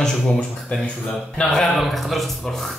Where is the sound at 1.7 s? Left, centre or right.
Centre.